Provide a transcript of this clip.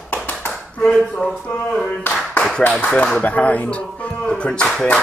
Prince of Pain. The crowd firmly behind the Prince of Pain.